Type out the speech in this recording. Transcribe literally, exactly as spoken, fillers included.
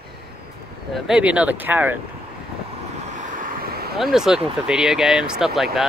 Uh, maybe another carrot. I'm just looking for video games, stuff like that.